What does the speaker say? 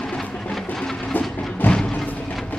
(no speech)